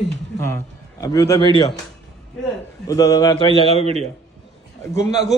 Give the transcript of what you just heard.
हाँ अभी उधर बैठ जाओ, उधर तुम्हारी जगह पे बैठ जाओ, घूमना घूम।